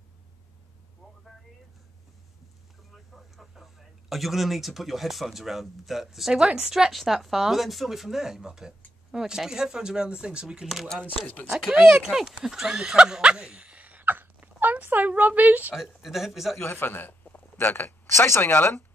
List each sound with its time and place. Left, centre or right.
3.3 s speech: centre; by 15.7 s right
15.7 s speech: centre
16.5 s a man's voice: left